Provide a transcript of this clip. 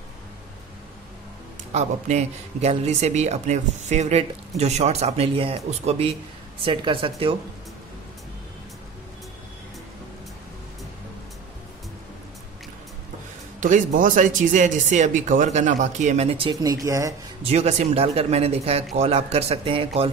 आप अपने गैलरी से भी अपने फेवरेट जो शॉट्स आपने लिया है उसको भी सेट कर सकते हो। तो गाइस बहुत सारी चीज़ें हैं जिससे अभी कवर करना बाकी है, मैंने चेक नहीं किया है। जियो का सिम डालकर मैंने देखा है, कॉल आप कर सकते हैं, कॉल।